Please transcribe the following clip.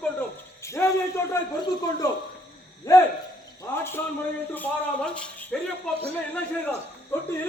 கொண்டோம், தேவியை தோற்றாய் பொறுத்துக் கொண்டோம். ஏன் மாற்றான் மனைவி என்று பாராமல் பெரியப்பா பிள்ளை என்ன செய்தான்? தொட்டு.